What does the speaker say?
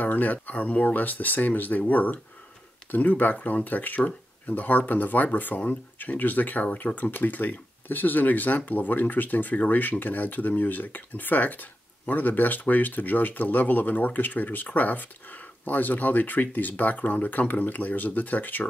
Clarinet are more or less the same as they were, the new background texture in the harp and the vibraphone changes the character completely. This is an example of what interesting figuration can add to the music. In fact, one of the best ways to judge the level of an orchestrator's craft lies in how they treat these background accompaniment layers of the texture.